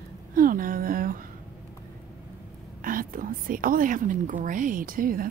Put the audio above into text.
I don't know though. Let's see. Oh, they have them in gray too.